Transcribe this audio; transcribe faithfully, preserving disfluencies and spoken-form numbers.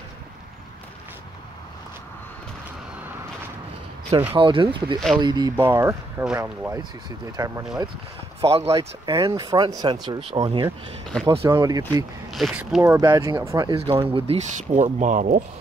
Certain halogens with the L E D bar around the lights. You see daytime running lights, fog lights, and front sensors on here. And plus, the only way to get the Explorer badging up front is going with the sport model.